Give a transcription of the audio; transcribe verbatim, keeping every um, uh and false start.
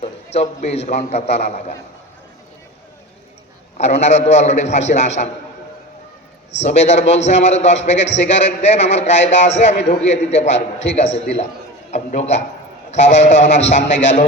চব্বিশ ঘন্টা তালা লাগানো। আর ওনারা তো অলরেডি ফাঁসির আসামি। সুবেদার বলছে, আমার দশ প্যাকেট সিগারেট দেন, আমার কায়দা আছে, আমি ঢুকিয়ে দিতে পারবো। ঠিক আছে, দিলাম, আপনি ঢোকা। খাবারটা ওনার সামনে গেল।